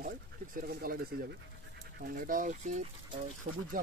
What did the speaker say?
হয় ঠিক সেরকম কালার এসে যাবে। এবং এটা হচ্ছে সবুজ।